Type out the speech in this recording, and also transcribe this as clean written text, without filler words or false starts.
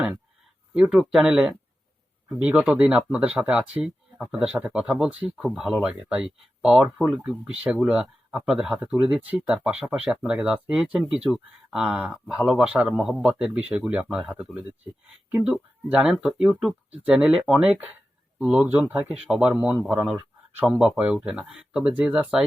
YouTube চ্যানেলে বিগত দিন আপনাদের সাথে আছি, আপনাদের সাথে কথা বলছি, খুব ভালো লাগে। তাই পাওয়ারফুল বিষয়গুলো আপনাদের হাতে তুলে দিচ্ছি। তার পাশাপাশি আপনারা যা চেয়েছেন কিছু ভালোবাসার মহব্বতের বিষয়গুলি আপনাদের হাতে তুলে দিচ্ছি। কিন্তু জানেন তো, ইউটিউব চ্যানেলে অনেক লোকজন থাকে, সবার মন ভরানোর সম্ভব হয়ে ওঠে না। তবে যে যা চাই।